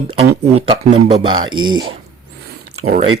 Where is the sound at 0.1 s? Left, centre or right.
Right.